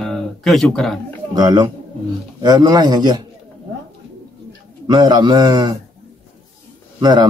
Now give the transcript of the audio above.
Kɛ cop kä raan. Gɔaa ɛlɔ̱ŋ. Mi ŋa̱c ni jɛ. Mɛ ram